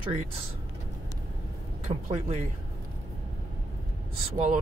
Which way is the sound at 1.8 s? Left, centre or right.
Right.